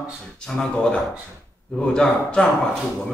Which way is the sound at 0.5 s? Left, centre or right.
Centre.